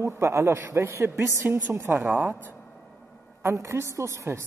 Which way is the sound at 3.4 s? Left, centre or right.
Right.